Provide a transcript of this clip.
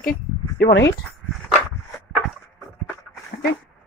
Okay, you want to eat? Okay.